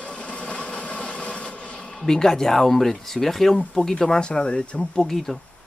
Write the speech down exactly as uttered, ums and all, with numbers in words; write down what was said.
Venga ya, hombre. Si hubiera girado un poquito más a la derecha, un poquito.